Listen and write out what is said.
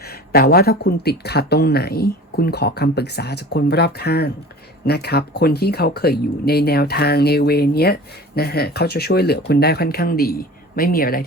แต่ว่าถ้าคุณติดขัดตรงไหน คุณขอคำปรึกษาจากคนรอบข้างนะครับ คนที่เขาเคยอยู่ในแนวทางใน way เนี้ยนะฮะเขาจะช่วยเหลือคุณได้ค่อนข้างดี ไม่มีอะไร